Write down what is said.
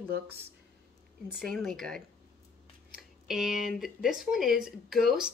Looks insanely good. And this one is Ghost.